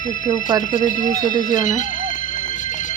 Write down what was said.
কেউ পার করে দিয়ে চলে যেও না।